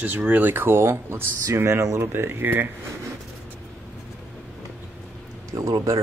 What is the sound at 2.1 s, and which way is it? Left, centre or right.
Speech, right.